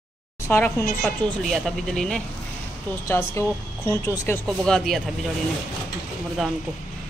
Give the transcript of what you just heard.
सारा खून उसका चूस लिया था बिजली ने, चूस चास के वो खून चूस के उसको भगा दिया था बिजली ने वरदान को।